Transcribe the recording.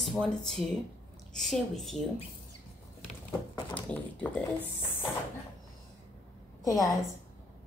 Just wanted to share with you. Let me do this. Okay, guys.